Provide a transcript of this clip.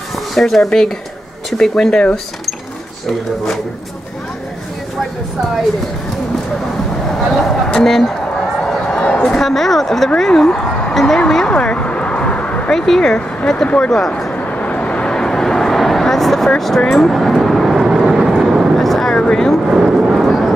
There's our two big windows. And then we come out of the room and there we are, right here at the boardwalk. That's the first room. That's our room.